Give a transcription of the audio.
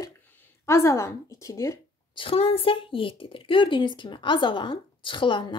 Azalan 2-dir, çıxılan isə 7-dir. Gördüyünüz kimi azalan çıxılandan